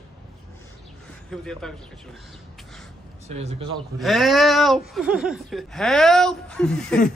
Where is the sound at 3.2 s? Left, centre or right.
Right.